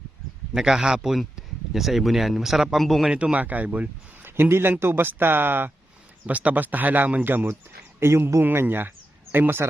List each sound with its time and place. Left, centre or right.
0.5 s a man's voice: centre
3.1 s a man's voice: centre
3.3 s speech: right
4.2 s a sound: right
4.8 s speech: right
6.2 s speech: right
7.9 s speech: right